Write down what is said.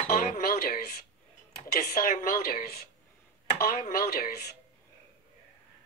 Arm motors. Disarm motors. Arm motors.